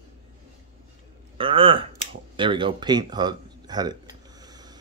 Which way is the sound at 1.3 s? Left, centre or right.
Centre.